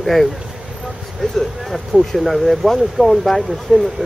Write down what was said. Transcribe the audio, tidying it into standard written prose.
Out. Is it? They're pushing over there. One has gone back to Simmerton.